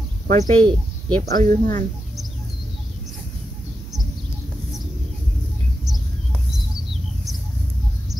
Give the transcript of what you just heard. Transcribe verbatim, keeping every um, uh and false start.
ค่อยไปเก็บเอาอยู่เฮือน